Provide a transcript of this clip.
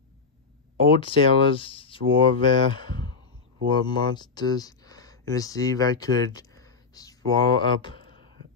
Old sailors swore there were monsters in the sea that could swallow up.